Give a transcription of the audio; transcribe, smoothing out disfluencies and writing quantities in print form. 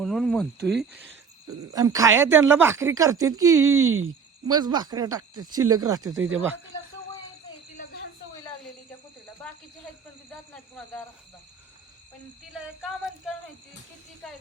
म्हणून म्हणतोय. आणि खाया त्यांना भाकरी करतात की मस्त भाकऱ्या टाकतात, शिल्लक राहतात त्या भाकरी. तिला सवयच आहे, तिला घाण सवय लागलेली त्या कुत्रीला. बाकीचे आहेत पण ती जात नाहीत कुणा दारात सुद्धा. पण तिला कामच काय माहिती किती काय.